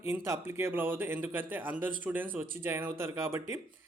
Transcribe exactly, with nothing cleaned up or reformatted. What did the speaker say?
ఇంత అప్లికేబుల్ అవ్వదు, ఎందుకంటే అందరు స్టూడెంట్స్ వచ్చి జాయిన్ అవుతారు కాబట్టి.